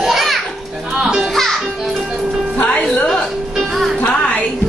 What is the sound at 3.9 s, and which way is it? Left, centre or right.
Music, left.